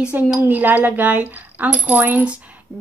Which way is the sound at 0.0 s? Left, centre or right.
Centre.